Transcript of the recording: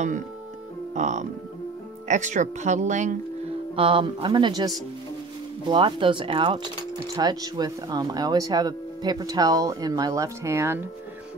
Extra puddling. I'm going to just blot those out a touch with, I always have a paper towel in my left hand.